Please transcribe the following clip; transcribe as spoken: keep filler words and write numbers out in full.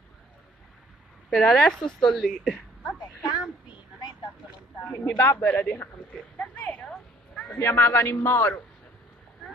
Per adesso sto lì. Vabbè, Campi, non è tanto lontano. Il mio babbo era di Campi. Davvero? Lo chiamavano il Moro.